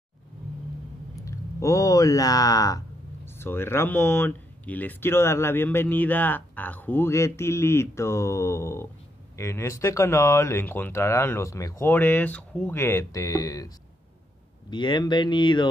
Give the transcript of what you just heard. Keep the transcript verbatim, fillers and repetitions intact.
Hola, soy Ramón y les quiero dar la bienvenida a Juguetilito. En este canal encontrarán los mejores juguetes. Bienvenidos.